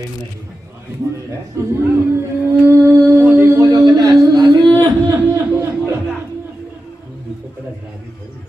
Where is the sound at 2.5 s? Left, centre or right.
Right.